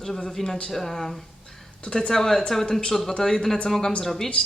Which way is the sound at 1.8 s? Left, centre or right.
Left.